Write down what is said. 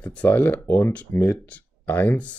Zeile und mit 1.